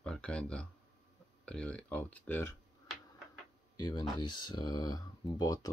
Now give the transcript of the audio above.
are kinda really out there. Even this bottle.